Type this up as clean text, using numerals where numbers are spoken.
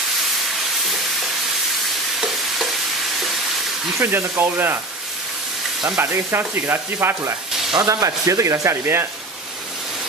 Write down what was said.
一瞬间的高温啊，咱们把这个香气给它激发出来，然后咱们把茄子给它下里边。